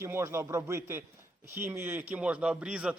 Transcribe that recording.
можна обробити хімією, які можна обрізати.